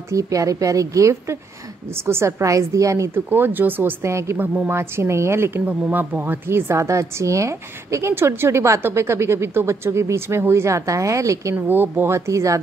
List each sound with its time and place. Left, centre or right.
0.1 s a woman's voice: right
3.3 s a woman's voice: right
5.7 s a woman's voice: right
11.5 s speech: right
12.3 s a woman's voice: right